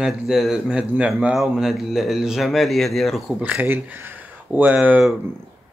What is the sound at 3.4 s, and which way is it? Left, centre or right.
Speech, right.